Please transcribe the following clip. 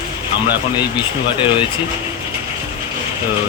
আমরা এখন এই বিষ্ণুঘাটে রয়েছি। তো